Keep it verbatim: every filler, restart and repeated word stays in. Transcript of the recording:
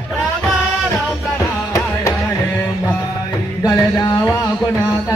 Galadawa kuna.